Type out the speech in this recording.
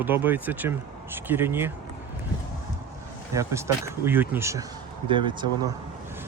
Подобається, чим шкіряні. Якось так уютніше дивиться воно.